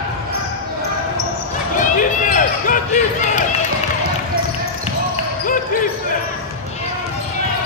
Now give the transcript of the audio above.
Good defense! Good defense! Good defense!